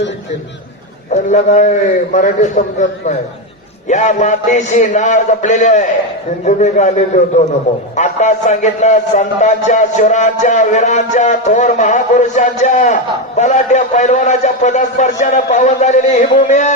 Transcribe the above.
त्यांना काय मराठी समजत नाही. या मातीशी नाळ जपलेली आहे. हिंदी में गाली देतो नको. आता सांगितलं, संतांच्या, शूरांच्या, वीरांच्या, थोर महापुरुषांच्या, बलाढ्य पैलवानाच्या पदस्पर्शानं पावन झालेली ही भूमी आहे.